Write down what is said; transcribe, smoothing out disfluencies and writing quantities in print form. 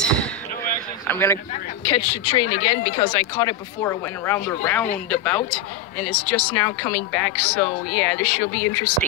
I'm gonna catch the train again because I caught it before it went around the roundabout, and it's just now coming back, so yeah, this should be interesting.